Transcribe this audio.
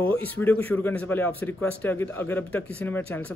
तो इस वीडियो को शुरू करने से पहले आपसे रिक्वेस्ट है, अगर अभी तक किसी ने मेरा चैनल।